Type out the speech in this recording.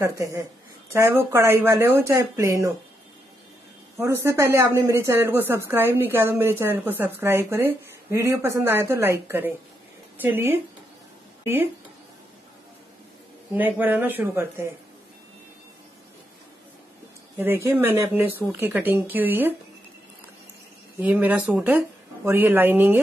करते हैं, चाहे वो कढ़ाई वाले हो चाहे प्लेन हो। और उससे पहले आपने मेरे चैनल को सब्सक्राइब नहीं किया तो मेरे चैनल को सब्सक्राइब करें, वीडियो पसंद आए तो लाइक करें। चलिए ये नेक बनाना शुरू करते हैं। ये देखिए, मैंने अपने सूट की कटिंग की हुई है। ये मेरा सूट है और ये लाइनिंग है।